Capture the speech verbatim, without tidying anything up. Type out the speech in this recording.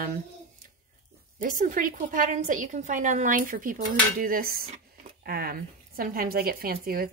Um, there's some pretty cool patterns that you can find online for people who do this. Um, sometimes I get fancy with